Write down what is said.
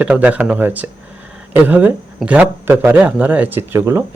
সেটাও দেখানো হয়েছে। এভাবে গ্রাফ পেপারে আপনারা এই চিত্রগুলো।